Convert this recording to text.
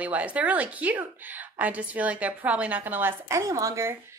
Wise. They're really cute. I just feel like they're probably not going to last any longer.